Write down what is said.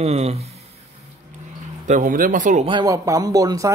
แต่ผมจะมาสรุปให้ว่าปั๊มบนซ้าย